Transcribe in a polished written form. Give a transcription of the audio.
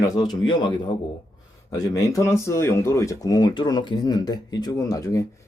좀 위험하기도 하고 나중에 메인터넌스 용도로 이제 구멍을 뚫어 놓긴 했는데 이쪽은 나중에.